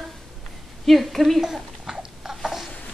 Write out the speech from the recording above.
Here, come here.